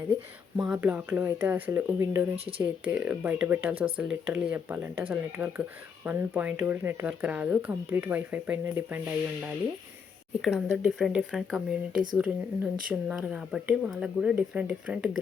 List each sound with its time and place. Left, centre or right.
0.5 s speech: centre
10.4 s speech: centre